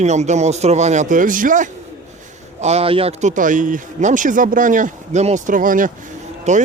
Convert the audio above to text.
Demonstrowania, to jest źle, a jak tutaj nam się zabrania demonstrowania, to